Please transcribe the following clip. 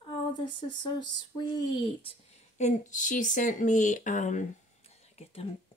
Oh, this is so sweet. And she sent me, get them.